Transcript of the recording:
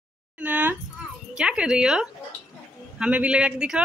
ना क्या कर रही हो? हमें भी लगा के दिखाओ।